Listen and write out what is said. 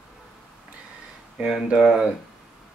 And